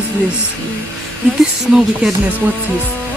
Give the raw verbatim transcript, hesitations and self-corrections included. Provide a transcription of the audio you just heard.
This? If this is not wickedness, what is?